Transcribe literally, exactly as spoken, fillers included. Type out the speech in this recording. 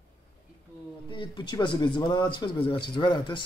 Itpu chiba se bezibana chiba se bezibana chiba.